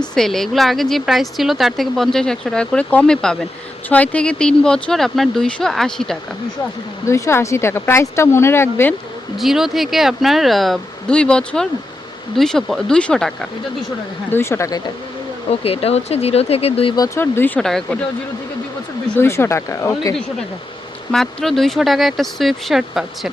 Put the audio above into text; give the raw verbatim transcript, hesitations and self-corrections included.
সেলে। এগুলো আগে যে প্রাইস ছিল তার থেকে পঞ্চাশ একশো টাকা করে কমে পাবেন। ছয় থেকে তিন বছর আপনার দুইশো আশি টাকা। দুইশো আশি টাকা। দুইশো আশি টাকা। প্রাইসটা মনে রাখবেন, জিরো থেকে আপনার দুই বছর দুইশো দুইশো টাকা। এটা দুইশো টাকা, হ্যাঁ। দুইশো টাকা এটা। ওকে, এটা হচ্ছে জিরো থেকে দুই বছর দুইশো টাকা করে। এটাও জিরো থেকে দুই বছর দুইশো টাকা। ওকে, দুইশো টাকা। মাত্র দুইশো টাকা একটা সুইপ শার্ট পাচ্ছেন।